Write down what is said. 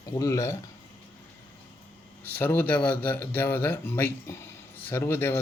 உள்ள சர்வ தேவத மை சர்வ.